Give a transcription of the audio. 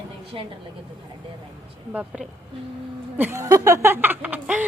सेंटरला गेलो. बापरे.